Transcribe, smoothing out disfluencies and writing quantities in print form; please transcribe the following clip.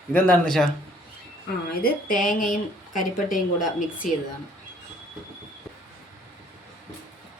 ഇതെന്താണ് നിഷ? ഇത് തേങ്ങയും കരിപ്പട്ടയും കൂടെ മിക്സ് ചെയ്തതാണ്.